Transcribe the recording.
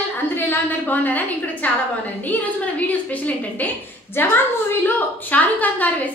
అందరూ ఎలా ఉన్నారు? బాగున్నారా? నేను కూడా చాలా బాగున్నానండి. ఈ రోజు మన వీడియో స్పెషల్ ఏంటంటే జవాన్ మూవీలో షారూఖ్ ఖాన్ గారు.